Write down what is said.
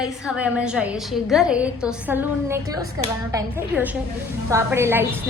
હવે અમે જઈએ છીએ ઘરે, તો સલૂનને ક્લોઝ કરવાનો ટાઈમ થઈ ગયો છે, તો આપણે લાઇટ્સ.